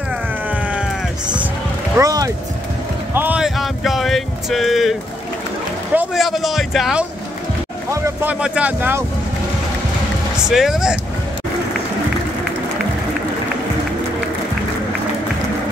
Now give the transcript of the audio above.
Yes. Right. I am going to probably have a lie down. I'm going to find my dad now. See you in a bit.